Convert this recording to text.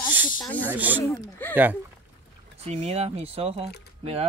Ya. Si miras mis ojos, verás.